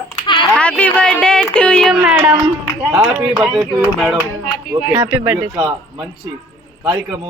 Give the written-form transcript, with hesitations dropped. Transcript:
Happy birthday to you, madam. Happy birthday to you, madam. Okay. Happy birthday. ఈ యొక్క మంచి కార్యక్రమం.